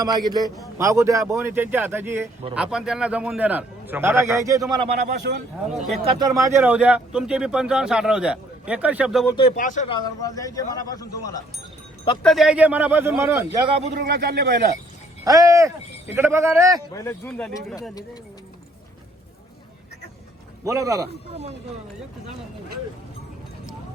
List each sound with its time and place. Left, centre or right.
0.0 s a man's voice: centre
9.3 s speech: left
10.0 s speech: centre
12.2 s a man's voice: centre; by 14.6 s right
15.2 s a man's voice: centre
16.9 s speech: centre
20.7 s a man's voice: centre